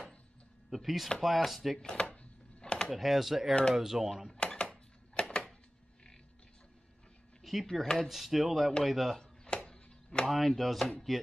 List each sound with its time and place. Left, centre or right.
0.7 s speech: centre
1.8 s speech: centre
2.6 s typing: centre
2.9 s speech: centre
4.4 s a sound: centre
7.4 s a sound: centre
8.1 s speech: centre
9.2 s chop: centre
10.3 s speech: centre
10.9 s chopping: centre